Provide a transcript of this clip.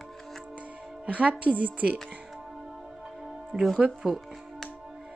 Rapidité. Le repos.